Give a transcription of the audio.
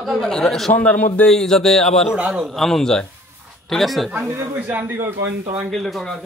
সন্ধ্যার মধ্যেই যাতে আবার আনন্দ যায়, ঠিক আছে?